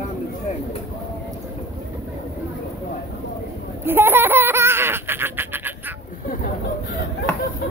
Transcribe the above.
Down the 10.